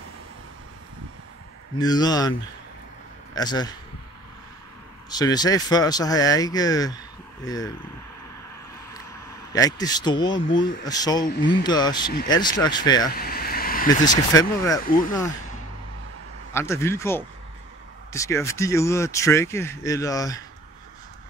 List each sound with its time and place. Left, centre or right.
1.8 s speech: centre
3.3 s speech: centre
5.1 s speech: centre
9.5 s speech: centre
13.1 s vehicle: left
13.8 s speech: centre
16.5 s speech: centre